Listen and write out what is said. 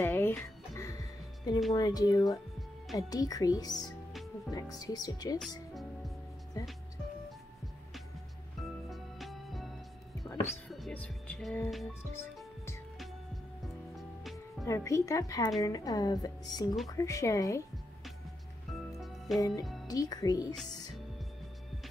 Then you're going to do a decrease with the next two stitches. That. I'll just focus for just a second. Now repeat that pattern of single crochet, then decrease.